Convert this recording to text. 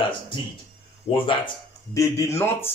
did was that they did not